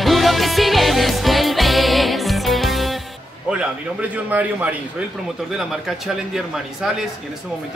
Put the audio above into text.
Juro que si vienes, vuelves. Hola, mi nombre es John Mario Marín, soy el promotor de la marca Challenger Manizales y en este momento